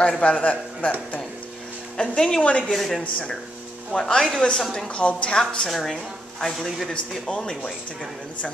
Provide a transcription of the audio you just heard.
Right about that thing. And then you want to get it in center. What I do is something called tap centering. I believe it is the only way to get it in center.